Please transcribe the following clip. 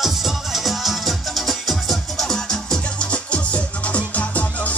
Sol raiar, gata me liga, mais tarde tem balada. Quero curtir com você na madrugada.